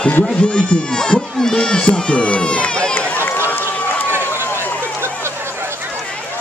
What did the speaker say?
Congratulations, Clinton Men's Soccer.